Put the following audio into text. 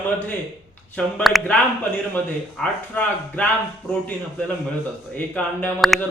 मध्ये 100 gram पनीरमध्ये 18 gram protein आपल्याला मिळत असतं. एका अंड्यामध्ये जर